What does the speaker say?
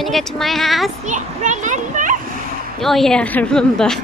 Wanna go to my house? Yeah, remember? Oh yeah, I remember.